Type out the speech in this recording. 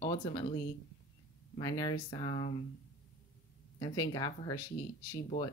Ultimately, my nurse, and thank God for her, she bought